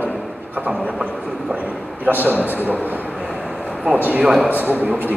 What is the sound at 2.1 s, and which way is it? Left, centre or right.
Speech, right.